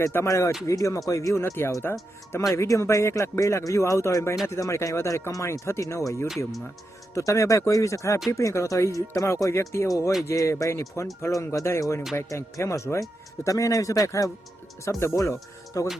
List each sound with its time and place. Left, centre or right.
0.0 s speech: left
2.6 s speech: left
14.8 s speech: left